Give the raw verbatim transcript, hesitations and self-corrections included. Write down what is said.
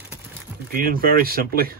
Again, very simply.